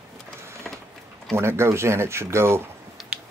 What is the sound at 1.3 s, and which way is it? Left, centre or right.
Speech, right.